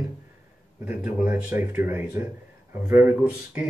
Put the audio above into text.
With a double-edged safety razor, have very good skin.